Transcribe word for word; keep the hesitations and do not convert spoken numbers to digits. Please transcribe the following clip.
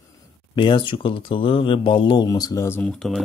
Beyaz çikolatalı ve ballı olması lazım muhtemelen.